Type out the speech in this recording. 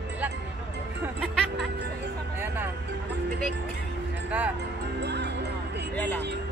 Ayan na. Bibig. Ganda. Ayan na.